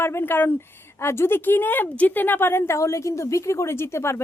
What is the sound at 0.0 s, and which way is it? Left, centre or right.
A woman's voice, left.